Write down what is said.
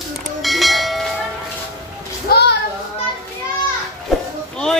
Oy!